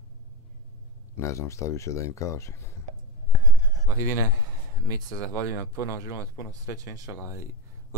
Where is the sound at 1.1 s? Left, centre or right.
Left.